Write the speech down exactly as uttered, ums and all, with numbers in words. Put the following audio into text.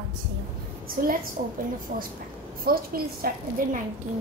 Here. So let's open the first pack. First we'll start with the nineteen.